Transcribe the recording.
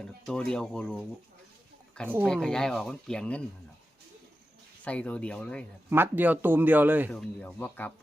ตัวเดียวโคโล คันไปขยายออกมันเปลียงเงิน ใส่ตัวเดียวเลย มัดเดียวตูมเดียวเลย ตัวเดียวบ่กลับ